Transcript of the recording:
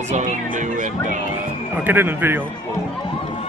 Zone new and I'll get it in the video.